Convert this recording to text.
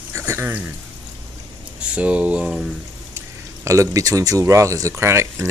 So I look between two rocks, there's a crack, and